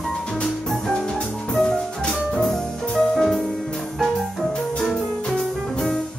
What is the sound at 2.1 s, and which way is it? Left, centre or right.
Music, centre.